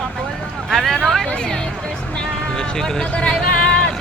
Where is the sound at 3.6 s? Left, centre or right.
Centre.